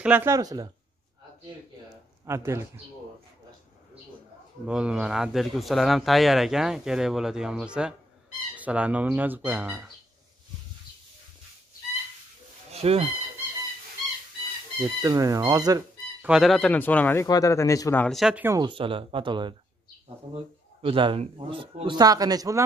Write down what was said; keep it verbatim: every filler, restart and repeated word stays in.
Qilasizlarmi sizlar? Отделка. Отделка. Bo'ldi, mana отделка ustalar ham tayyor ekan, kerak bo'ladigan bo'lsa ustalarning nomerini yozib qo'yaman. Shu yetti million. Hozir kvadratini so'ramadik, kvadratini necha puldan qilishyapti ekan bu ustalar patologda? Patolog O'zlari usta haqi necha puldan?